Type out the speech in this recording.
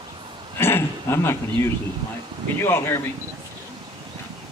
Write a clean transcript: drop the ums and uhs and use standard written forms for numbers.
I'm not going to use this mic. Can you all hear me?